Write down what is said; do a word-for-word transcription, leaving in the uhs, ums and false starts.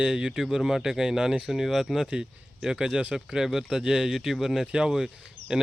એ YouTuber માટે કંઈ નાની સૂની વાત નથી. એક હજાર સબસ્ક્રાઈબર તો જે યુટ્યુબરને થયા હોય એને.